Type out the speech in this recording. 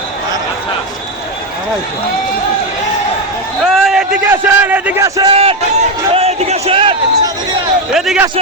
এদিকে আসেন, এদিকে আসেন, এদিকে আসেন, এদিকে আসেন।